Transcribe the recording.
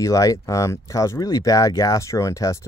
light, cause really bad gastrointestinal